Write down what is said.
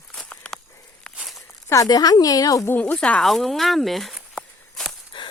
สาดเดี๋ยวห้างไงเนาะบุงอุตส่าห์เอางามๆแหม